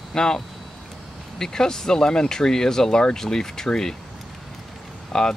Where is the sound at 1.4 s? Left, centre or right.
Centre.